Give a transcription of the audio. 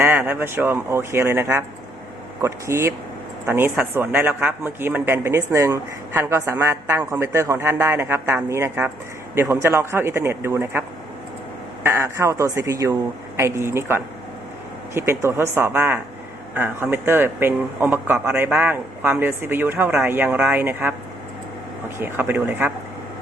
ท่านผู้ชมโอเคเลยนะครับ กด keep ตอนนี้สัดส่วนได้แล้วครับ เมื่อกี้มันแบนไปนิดนึง ท่านก็สามารถตั้งคอมพิวเตอร์ของท่านได้นะครับ ตามนี้นะครับ เดี๋ยวผมจะลองเข้าอินเทอร์เน็ตดูนะครับเข้าตัว CPU ID นี้ก่อน ที่เป็นตัวทดสอบว่าคอมพิวเตอร์เป็นองค์ประกอบอะไรบ้าง ความเร็ว CPU เท่าไหร่อย่างไรนะครับ โอเค เข้าไปดูเลยครับ